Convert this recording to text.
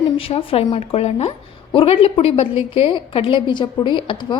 ನಿಮಿಷ ಫ್ರೈ ಮಾಡ್ಕೊಳ್ಳೋಣ. ಹುರ್ಗಡ್ಲೆ ಪುಡಿ ಬದಲಿಗೆ ಕಡಲೆ ಬೀಜ ಪುಡಿ ಅಥವಾ